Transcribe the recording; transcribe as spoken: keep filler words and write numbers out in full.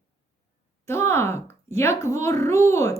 Так, як ворота.